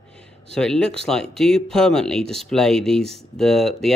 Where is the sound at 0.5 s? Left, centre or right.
Centre.